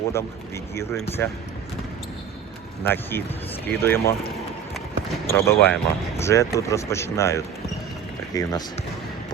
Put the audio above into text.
Ходом відігруємося. На хід скидуємо, пробиваємо. Вже тут розпочинають. Такий у нас.